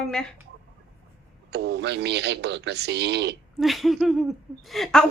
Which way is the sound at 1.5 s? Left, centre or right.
Right.